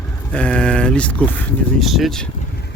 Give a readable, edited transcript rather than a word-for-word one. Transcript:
listków nie zniszczyć.